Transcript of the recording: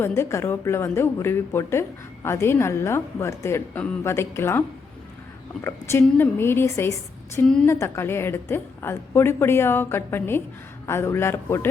வந்து கருவேப்பிலை வந்து உருவி போட்டு அதையும் நல்லா வறுத்து வதக்கலாம். அப்புறம் சின்ன மீடியம் சைஸ் சின்ன தக்காளியாக எடுத்து அது பொடி பொடியாக கட் பண்ணி அது உள்ளார போட்டு.